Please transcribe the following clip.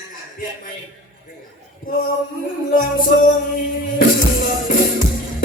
เปลี่ยนใหม่ ผมลองทรง